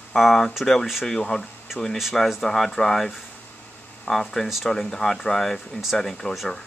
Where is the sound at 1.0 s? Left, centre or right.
Centre.